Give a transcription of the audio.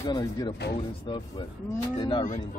Gonna get a boat and stuff, but they're not renting boats.